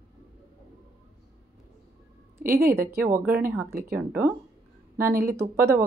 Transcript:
ಈಗ ಇದಕ್ಕೆ ಒಗ್ಗರಣೆ ಹಾಕಲಿಕ್ಕೆ ಉಂಟು. ನಾನಿಲ್ಲಿ ತುಪ್ಪದ.